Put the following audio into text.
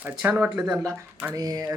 छान वाटलं त्यांना. आणि.